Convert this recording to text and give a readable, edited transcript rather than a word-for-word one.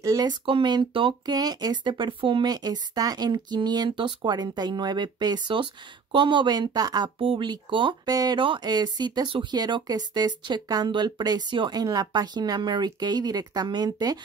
Les comento que este perfume está en 549 pesos como venta a público, pero sí te sugiero que estés checando el precio en la página Mary Kay directamente.